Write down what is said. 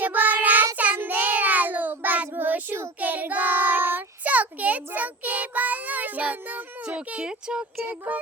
ভরা চাঁদের আলো বাজবো সুখের ঘর, চোখে চোখে বলো শুধু। চোখে চোখে।